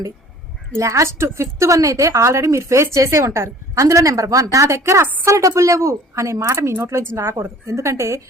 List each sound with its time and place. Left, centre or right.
0.8 s a woman's voice: right